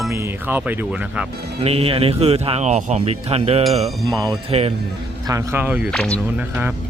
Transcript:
มีเข้าไปดูนะครับ นี่อันนี้คือทางออกของ Big Thunder Mountain ทางเข้าอยู่ตรงนู้นนะครับ